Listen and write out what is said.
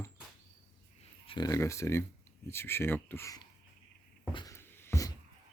Şöyle göstereyim. Hiçbir şey yoktur.